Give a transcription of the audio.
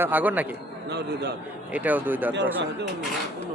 আগর নাকি? এটাও দুই দাঁত দর্শক।